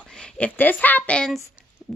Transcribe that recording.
If this happens,